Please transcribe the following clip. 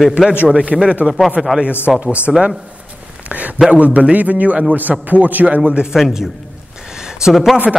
They pledged or they committed to the Prophet ﷺ that will believe in you and will support you and will defend you. So the Prophet.